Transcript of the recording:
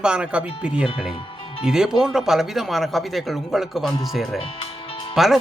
அன்பான கவிப்பிரியர்களே, இதே போன்ற பலவிதமான கவிதைகள் உங்களுக்கு வந்து சேர பல.